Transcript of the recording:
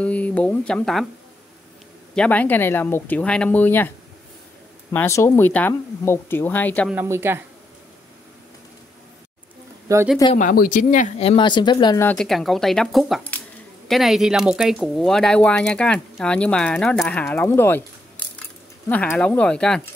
24.8. Giá bán cây này là 1.250.000 nha. Mã số 18, 1.250.000. Rồi tiếp theo mã 19 nha. Em xin phép lên cái cần câu tay đắp khúc ạ. Cái này thì là một cây của Daiwa nha các anh. Nhưng mà nó đã hạ lóng rồi. Nó hạ lóng rồi các anh.